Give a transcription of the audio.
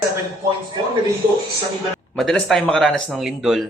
7.4 na lindol sa Mindanao. Madalas tayong makaranas ng lindol.